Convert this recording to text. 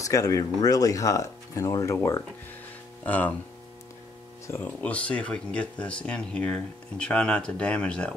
It's got to be really hot in order to work. So we'll see if we can get this in here and try not to damage that